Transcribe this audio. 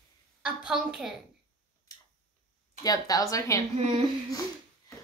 A pumpkin. Yep, that was our hint.